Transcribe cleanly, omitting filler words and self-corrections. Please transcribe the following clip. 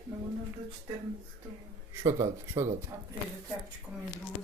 Ну, воно ж до 14 Що дати? Що дати? Апреля, тряпочку мені другу.